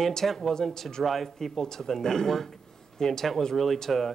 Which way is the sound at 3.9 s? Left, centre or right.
Centre.